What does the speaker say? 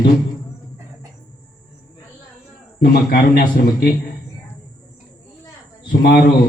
ನಮ್ಮ ಕಾರುಣ್ಯಾಶ್ರಮಕ್ಕೆ ಸುಮಾರು.